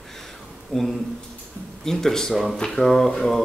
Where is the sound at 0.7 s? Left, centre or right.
Centre.